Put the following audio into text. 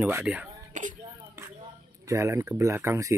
Ini Wak dia. Jalan ke belakang sini.